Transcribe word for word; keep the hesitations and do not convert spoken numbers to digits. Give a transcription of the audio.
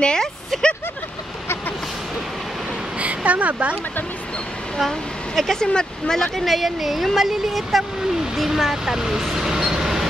Tama ba? Matamis to. Ah, eh kasi mat- malaki na yan eh. Yung maliliit ang hindi matamis.